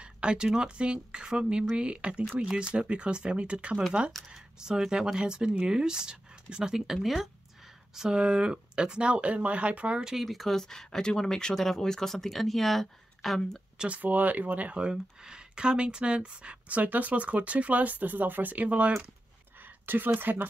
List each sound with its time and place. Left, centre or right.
0.0 s speech: right
4.3 s speech: centre
7.0 s speech: centre
7.9 s speech: centre; by 9.9 s right
10.1 s speech: centre
13.8 s speech: right
14.8 s speech: centre
16.6 s speech: right
19.6 s a sound: right
20.2 s speech: right